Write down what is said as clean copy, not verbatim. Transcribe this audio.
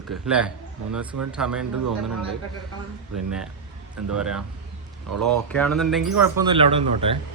അല്ലേ? 3 ദിവസം കൂടി സമയമുണ്ട് തോന്നുന്നുണ്ട്. പിന്നെ എന്താ പറയാ, അവള് ഓക്കെ ആണെന്നുണ്ടെങ്കിൽ കുഴപ്പമൊന്നുമില്ല, അവിടെ നിന്നോട്ടെ.